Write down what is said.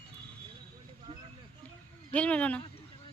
ঢিল মেরো না।